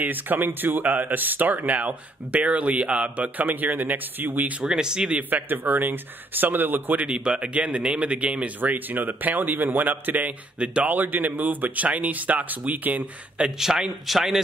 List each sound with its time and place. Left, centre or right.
0.0 s speech: right
4.6 s a man's voice: centre
5.3 s speech: right
7.2 s speech: right
8.5 s speech: right
10.6 s speech: right
10.9 s speech: right
13.6 s a man's voice: centre